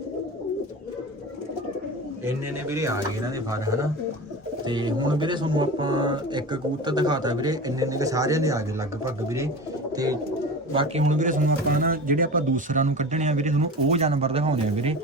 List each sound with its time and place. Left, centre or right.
2.2 s speech: centre
10.7 s speech: centre